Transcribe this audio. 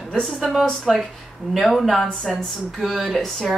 This is the most like no-nonsense good